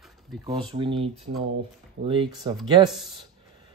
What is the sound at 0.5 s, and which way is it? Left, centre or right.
Speech, centre.